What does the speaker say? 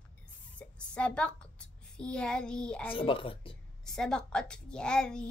سبقت في هذه. سبقت. سبقت في هذه.